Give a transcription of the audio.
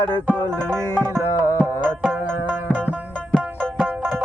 কলমি লতা।